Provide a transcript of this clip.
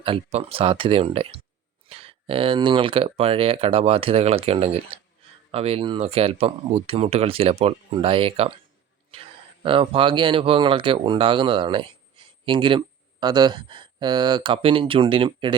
അല്പം സാധ്യതയുണ്ട്. നിങ്ങൾക്ക് പഴയ കടബാധ്യതകളൊക്കെ ഉണ്ടെങ്കിൽ അവയിൽ നിന്നൊക്കെ അല്പം ബുദ്ധിമുട്ടുകൾ ചിലപ്പോൾ ഉണ്ടായേക്കാം. ഭാഗ്യാനുഭവങ്ങളൊക്കെ ഉണ്ടാകുന്നതാണ്. എങ്കിലും അത് കപ്പിനും ചുണ്ടിനും ഇടയിൽ.